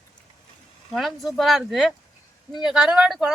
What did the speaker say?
குழம்பு சூப்பராக இருக்குது. நீங்கள் கருவாடு குழம்பு.